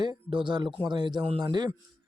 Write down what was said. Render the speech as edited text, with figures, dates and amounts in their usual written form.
Dozer look మాత్రం ఈ విధంగా ఉందండి.